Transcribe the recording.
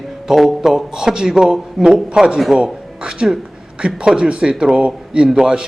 더욱더 커지고 높아지고 깊어질 수 있도록 인도하시고.